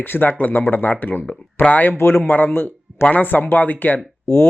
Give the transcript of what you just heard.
രക്ഷിതാക്കളും നമ്മുടെ നാട്ടിലുണ്ട്. പ്രായം പോലും മറന്ന് പണം സമ്പാദിക്കാൻ.